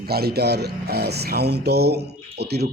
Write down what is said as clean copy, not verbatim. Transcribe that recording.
গাড়িটার সাউন্ডটাও অতিরিক্ত।